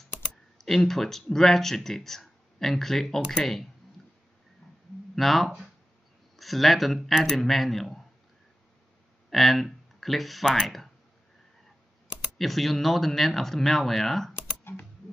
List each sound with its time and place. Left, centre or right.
0.3 s speech: centre
5.1 s speech: centre
9.3 s speech: centre
12.4 s speech: centre
14.6 s typing: left